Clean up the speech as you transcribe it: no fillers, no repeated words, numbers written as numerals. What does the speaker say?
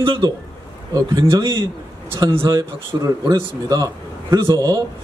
들도 굉장히 찬사의 박수를 보냈습니다. 그래서.